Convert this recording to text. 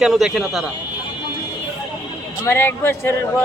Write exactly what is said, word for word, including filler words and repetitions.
কেন দেখে না তারা? আমার এক বছরের।